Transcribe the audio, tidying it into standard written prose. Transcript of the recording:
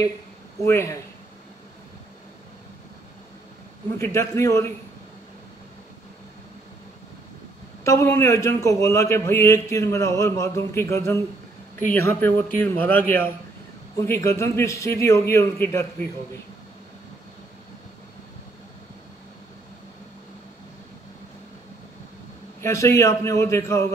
हुए हैं, उनकी डेथ नहीं हो रही। तब उन्होंने अर्जुन को बोला कि भाई एक तीर मेरा और मार दो। उनकी गर्दन की यहाँ पे वो तीर मारा गया, उनकी गर्दन भी सीधी होगी और उनकी डेथ भी हो गई। ऐसे ही आपने और देखा होगा।